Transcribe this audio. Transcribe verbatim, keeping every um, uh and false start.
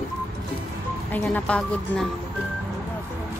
Ayan, napagod na.